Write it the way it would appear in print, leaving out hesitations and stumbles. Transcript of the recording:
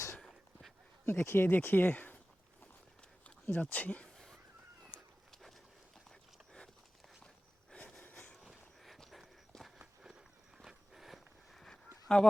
দেখিয়ে দেখিয়ে যাচ্ছি। আবার।